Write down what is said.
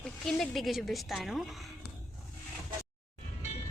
కిందకి దిగి చూపిస్తాను.